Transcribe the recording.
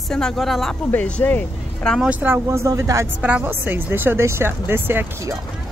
Descendo agora lá pro BG para mostrar algumas novidades para vocês. Deixa eu descer aqui, ó.